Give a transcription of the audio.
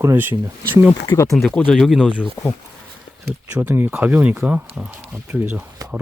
꺼낼 수 있는 측면 포켓 같은 데 꽂아 여기 넣어주고, 저 같은 게 가벼우니까 앞쪽에서 바로.